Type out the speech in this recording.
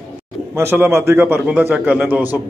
माशाल्लाह मादी का परगुंदा चेक कर लें दोस्तों।